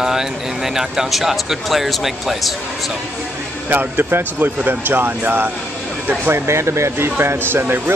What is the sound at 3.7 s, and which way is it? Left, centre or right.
Speech, right.